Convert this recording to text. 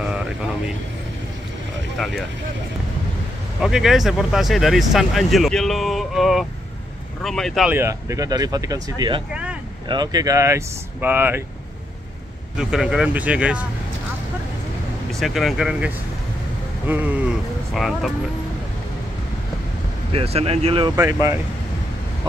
Ekonomi Italia. Oke guys, reportase dari San Angelo, Roma, Italia, dekat dari Vatican City ya. Ya, oke guys, bye. Itu keren-keren bisnya guys. Bisnya keren-keren guys. Mantap guys. Ya, San Angelo, bye bye.